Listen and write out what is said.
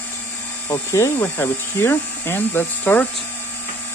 Okay, we have it here, and let's start.